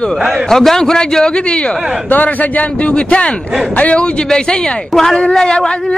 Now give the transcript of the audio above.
Hoggaankuna joogid iyo doorasho jaanduugitaan ayuu u jibaysan yahay. Waxaan idin leeyahay.